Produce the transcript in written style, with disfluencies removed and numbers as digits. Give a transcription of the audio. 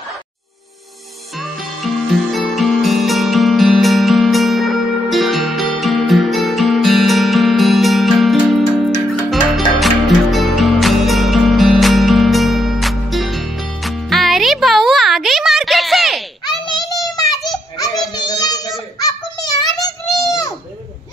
अरे बहू आ गई मार्केट से? अरे नहीं, नहीं माँ जी, अभी नहीं आई हूँ, आपको मैं यहाँ देख रही हूँ।